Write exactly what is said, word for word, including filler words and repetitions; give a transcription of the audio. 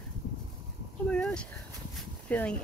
Oh my gosh. Feeling.